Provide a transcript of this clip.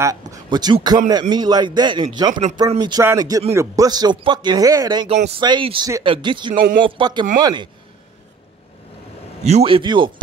But you coming at me like that and jumping in front of me trying to get me to bust your fucking head ain't gonna save shit or get you no more fucking money. If you a